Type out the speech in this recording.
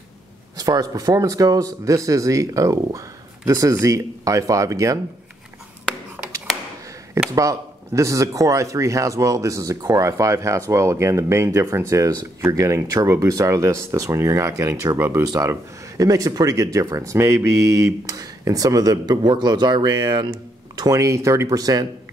As far as performance goes, this is the i5 again. This is a Core i3 Haswell, this is a Core i5 Haswell. Again, the main difference is you're getting turbo boost out of this. This one you're not getting turbo boost out of. It makes a pretty good difference. Maybe in some of the workloads I ran, 20, 30%.